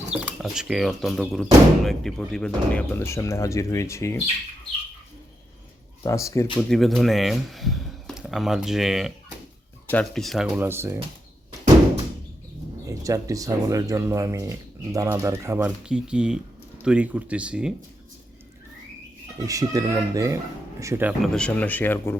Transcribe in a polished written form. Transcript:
আজকে অত্যন্ত গুরুত্বপূর্ণ একটি প্রতিবেদন নিয়ে আপনাদের সামনে হাজির হয়েছি। তো আজকের প্রতিবেদনে আমার যে চারটি ছাগল আছে, এই চারটি ছাগলের জন্য আমি দানাদার খাবার কি কি তৈরি করতেছি এই শীতের মধ্যে, সেটা আপনাদের সামনে শেয়ার করব।